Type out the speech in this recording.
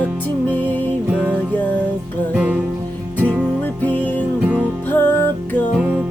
กที่มีมายาวไกล ทิ้งไว้เพียงรูปภาพเก่า